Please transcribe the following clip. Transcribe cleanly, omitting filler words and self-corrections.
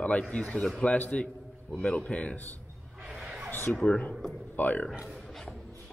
I like these because they're plastic with metal pins. Super fire.